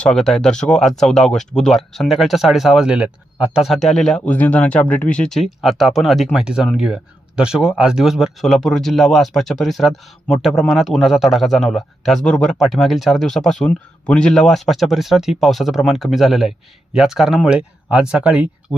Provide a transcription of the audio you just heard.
स्वागत आहे. दर्शको, आज 14 ऑगस्ट बुधवार संध्याकाळच्या 6:30 वाजलेले आहेत. आत्ताच हाती आलेल्या उजनी धरणाच्या अपडेटविषयीची आता आपण अधिक माहिती जाणून घेऊया. दर्शको, आज दिवसभर सोलापूर जिल्हा व आसपासच्या परिसरात मोठ्या प्रमाणात उन्हाचा तडाखा जाणवला. त्याचबरोबर पाठीमागील 4 दिवसापासून पुणे जिल्हा व आसपासच्या परिसरातही पावसाचं प्रमाण कमी झालेलं आहे. याच कारणामुळे आज सकाळी.